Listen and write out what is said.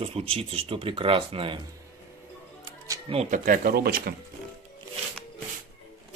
Случится, что прекрасное. Ну, вот такая коробочка.